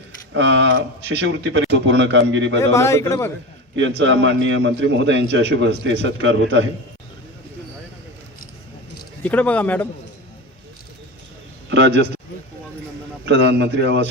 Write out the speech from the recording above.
शिष्यवृत्ती पूर्ण कामगिरी बजावल्याबद्दल यांचा माननीय मंत्री महोदयांच्या शुभ हस्ते सत्कार होत आहे. इकडे बघा मॅडम. राज्य प्रधानमंत्री आवास.